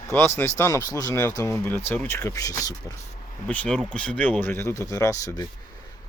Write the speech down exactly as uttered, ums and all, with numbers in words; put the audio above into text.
Класний стан, обслужений автомобіль. Ця ручка вообще супер. Обычно руку сюди ложать, а тут от раз сюди.